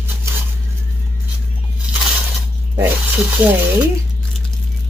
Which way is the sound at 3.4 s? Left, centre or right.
Centre.